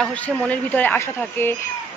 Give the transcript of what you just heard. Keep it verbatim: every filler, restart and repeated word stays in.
হচ্ছে মনের ভিতরে আশা থাকে।